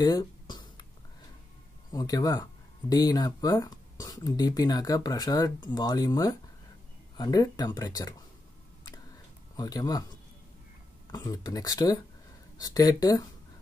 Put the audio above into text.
ஓகேவா? டினா இப்போ டிபினாக்கா pressure, volume and temperature. ஓகேவா? இப்போ நெக்ஸ்ட்டு ஸ்டேட்டு.